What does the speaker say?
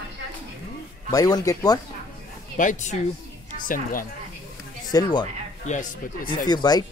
Buy one get one? Buy two, send one. Sell one. Yes, but it's like If you buy